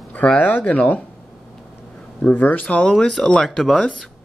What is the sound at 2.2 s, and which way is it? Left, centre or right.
Speech, left.